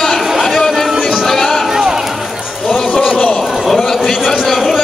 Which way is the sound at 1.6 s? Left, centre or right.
Centre.